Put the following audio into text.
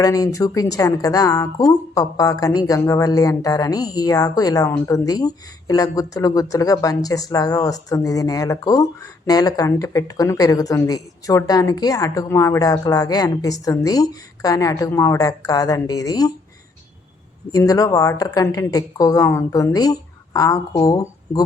ఇక్కడ నేను చూపించాను కదా ఆకు, పప్పాకని గంగవల్లి అంటారని. ఈ ఆకు ఇలా ఉంటుంది. ఇలా గుత్తులు గుత్తులుగా బంచెస్ లాగా వస్తుంది. ఇది నేలకు అంటి పెట్టుకుని పెరుగుతుంది. చూడ్డానికి అటుకు మామిడాకులాగే అనిపిస్తుంది, కానీ అటుకు మామిడాకు కాదండి ఇది. ఇందులో వాటర్ కంటెంట్ ఎక్కువగా ఉంటుంది. ఆకు.